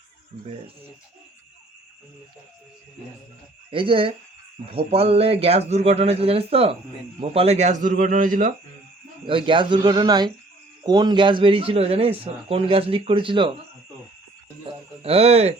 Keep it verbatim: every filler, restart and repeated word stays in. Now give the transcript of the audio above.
বেশ। এই যে ভোপালে গ্যাস দুর্ঘটনা হয়েছিল, জানিস তো? ভোপালে গ্যাস দুর্ঘটনা হয়েছিল। ওই গ্যাস দুর্ঘটনায় কোন গ্যাস বেরিয়েছিল জানিস? কোন গ্যাস লিক করেছিল? এই।